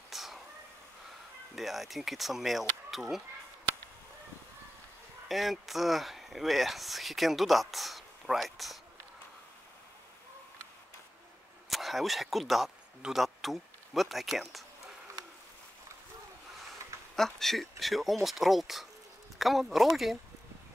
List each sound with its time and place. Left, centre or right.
0.1 s vehicle: centre
1.5 s speech: centre
5.3 s speech: centre
11.7 s a man's voice: centre
17.1 s speech: centre